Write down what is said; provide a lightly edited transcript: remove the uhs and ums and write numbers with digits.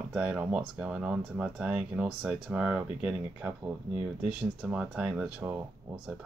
Update on what's going on to my tank, and also tomorrow I'll be getting a couple of new additions to my tank that I'll also